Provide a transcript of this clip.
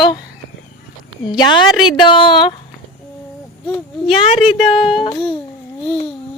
ಯಾರಿದು? ಯಾರಿದು?